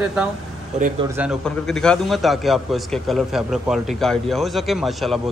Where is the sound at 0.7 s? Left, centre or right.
Right.